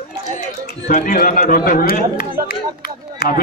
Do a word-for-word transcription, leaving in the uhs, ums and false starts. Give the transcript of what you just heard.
Sunny run out होते हुए।